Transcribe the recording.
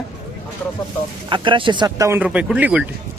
1157 रुपये. कुठली गोल्टी?